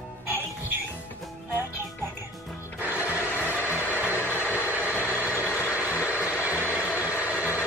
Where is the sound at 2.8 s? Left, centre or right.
Right.